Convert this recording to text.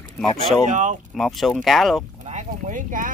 Một xuồng cá luôn. Nãy con miếng cá.